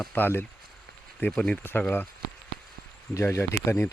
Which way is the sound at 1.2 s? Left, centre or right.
Centre.